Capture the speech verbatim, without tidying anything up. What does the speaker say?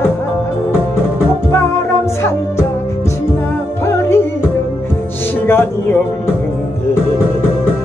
꽃바람 살짝 지나버리면 시간이 없는데.